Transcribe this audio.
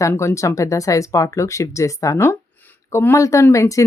కొంచెం పెద్ద size పాట్లోకి shift చేస్తాను. కొమ్మలతో పెంచింది.